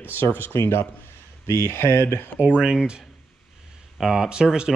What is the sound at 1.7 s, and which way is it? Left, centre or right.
Speech, left.